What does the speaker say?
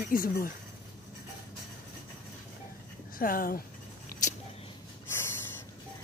Reasonable. So.